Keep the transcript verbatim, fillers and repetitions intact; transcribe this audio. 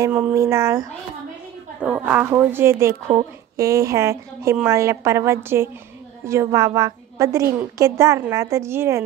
Mummy नाल। तो आहो जे देखो ये है हिमालय पर्वत जे जो बाबा बद्री केदारनाथ जी।